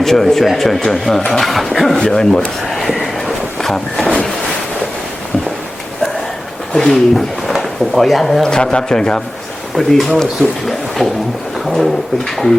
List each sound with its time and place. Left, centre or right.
0.0 s a man's voice: centre
2.0 s a man's voice: centre
3.2 s a sound: centre
6.7 s a man's voice: centre
7.4 s speech: centre
8.4 s a man's voice: centre
9.7 s speech: centre
10.7 s a sound: centre
11.6 s speech: centre